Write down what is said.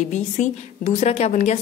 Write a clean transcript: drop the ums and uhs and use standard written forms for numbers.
ABC, दूसरा क्या बन गया?